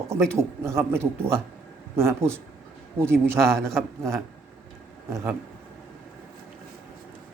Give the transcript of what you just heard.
ก็ไม่ถูกนะครับ ไม่ถูกตัว นะฮะผู้ที่บูชานะครับนะฮะ นะครับ